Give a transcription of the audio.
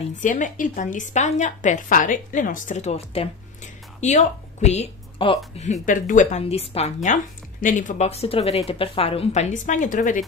Insieme il pan di Spagna per fare le nostre torte. Io qui ho per due pan di Spagna. Nell'info box troverete per fare un pan di Spagna, troverete